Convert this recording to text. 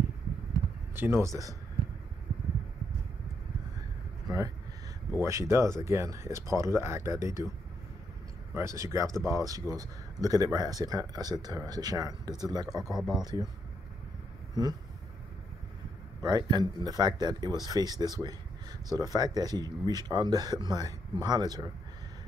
She knows this, right? But what she does, again, is part of the act that they do, right? So she grabs the bottle. She goes, look at it right here. I said to her, I said, Sharon, does this look like alcohol bottle to you? Hmm? Right? And the fact that it was faced this way. So the fact that she reached under my monitor.